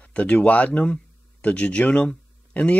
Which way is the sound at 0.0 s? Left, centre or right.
Left.